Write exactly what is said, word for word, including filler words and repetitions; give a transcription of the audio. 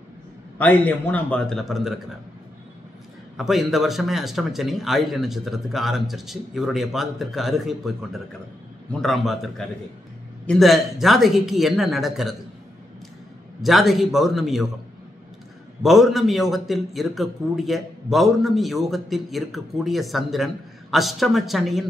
ஆயில்யம் மூணாம் பாதத்தில் பிறந்திருக்கிறார். அப்போ இந்த வருஷமே அஷ்டமச்சனி ஆயில்ய நட்சத்திரத்துக்கு ஆரம்பிச்சிருச்சு. இவருடைய பாதத்திற்கு அருகே போய் கொண்டிருக்கிறது, மூன்றாம் பாதத்திற்கு அருகே. இந்த ஜாதகிக்கு என்ன நடக்கிறது? ஜாதகி பௌர்ணமி யோகம். பௌர்ணமி யோகத்தில் இருக்கக்கூடிய பௌர்ணமி யோகத்தில் இருக்கக்கூடிய சந்திரன் அஷ்டம சனியின்